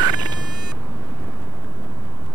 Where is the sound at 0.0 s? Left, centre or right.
Right.